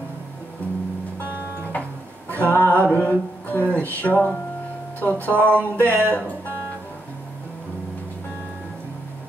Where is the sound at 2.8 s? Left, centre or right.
Left.